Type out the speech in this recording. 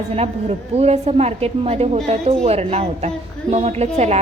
ना भरपूर असं मार्केटमध्ये होता तो वरणा होता. मग म्हटलं चला.